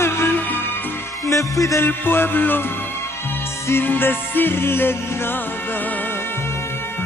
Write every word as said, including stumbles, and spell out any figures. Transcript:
Me fui del pueblo sin decirle nada.